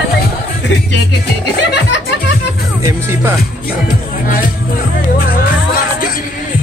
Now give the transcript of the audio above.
Check, check. MC pa.